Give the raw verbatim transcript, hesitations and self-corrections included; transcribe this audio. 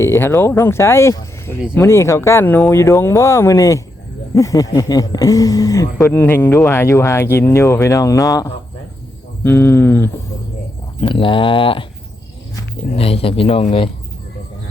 ฮัลโหลท้องใส มื้อนี้เขาก้านหนูอยู่ดงบ่มื้อนี้ คนเห่งดูหาอยู่หากินอยู่พี่น้องเนาะ อืม นั่นละ ยังไงจ้ะพี่น้องเลย